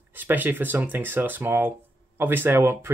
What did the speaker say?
especially for something so small. Obviously I won't